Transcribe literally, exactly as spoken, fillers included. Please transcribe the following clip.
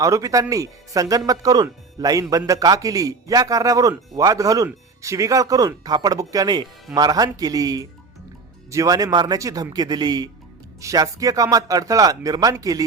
आरोपितांनी संगनमत करून लाईन बंद का केली या कारणावरून वाद घालून शिवीगाळ करून थापडबुक्क्याने मारहाण केली, जीवाने मारण्याची धमकी दिली, शासकीय कामात अडथळा निर्माण केली.